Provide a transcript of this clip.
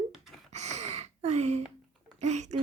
Ay.